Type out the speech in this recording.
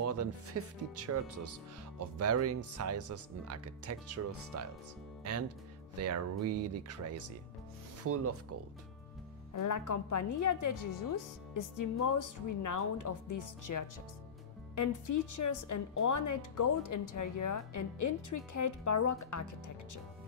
More than 50 churches of varying sizes and architectural styles. And they are really crazy, full of gold. La Compañía de Jesús is the most renowned of these churches and features an ornate gold interior and intricate Baroque architecture.